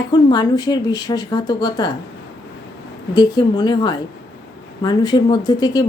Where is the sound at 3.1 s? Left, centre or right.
Centre.